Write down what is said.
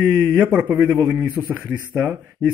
И я проповедовал им Иисуса Христа.